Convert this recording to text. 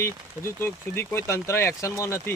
હજુ તો સુધી કોઈ તંત્ર એક્શનમાં નથી.